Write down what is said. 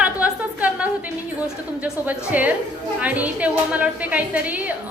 7 वाजताच करणार होते मी ही गोष्ट तुमच्यासोबत शेअर आणि तेव्हा मला वाटते काहीतरी.